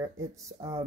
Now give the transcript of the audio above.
It's